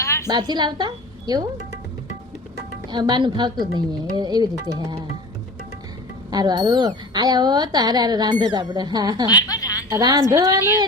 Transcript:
બહારથી લાવતા એવું? બાનું ફાવતું જ નહીં એવી રીતે. હા, હારું હારું, આયા હો તો હારે હારે રાંધો તો આપણે. હા, રાંધવાનું.